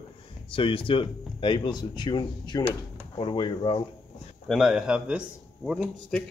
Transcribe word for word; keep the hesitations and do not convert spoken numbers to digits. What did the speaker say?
So you're still able to tune, tune it all the way around. Then I have this wooden stick.